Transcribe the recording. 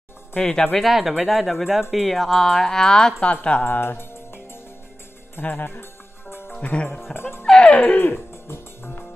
Hey, W W W B R S.